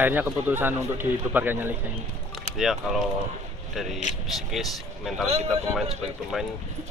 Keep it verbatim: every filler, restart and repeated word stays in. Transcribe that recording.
Akhirnya keputusan untuk dibubarkannya liga ini. Ya, kalau dari psikis mental kita pemain sebagai pemain.